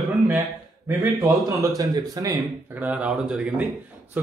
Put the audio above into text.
Maybe 12th ఉండొచ్చు అని చెప్పేసి అని అక్కడ రావడం జరిగింది. సో.